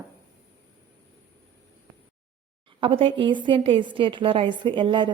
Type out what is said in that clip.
അപ്പോൾ easy and tasty ആയിട്ടുള്ള rice എല്ലാവരും.